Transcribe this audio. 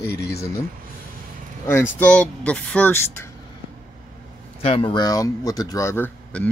80s in them. I installed the first time around with the driver, the